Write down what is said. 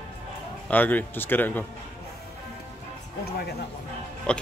I agree. Just get it and go. Or do I get that one? Okay.